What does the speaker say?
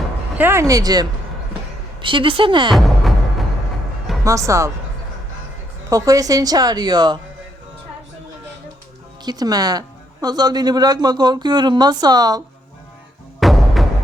He anneciğim. Bir şey desene. Masal. Poco'ya seni çağırıyor. Çarşıya gidelim. Gitme. Masal beni bırakma, korkuyorum Masal.